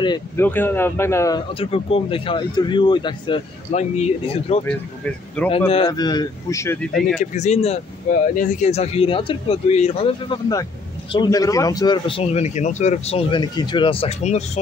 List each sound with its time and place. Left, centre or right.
0.0 s speech: centre
5.4 s speech: centre
5.7 s speech: left
7.2 s speech: left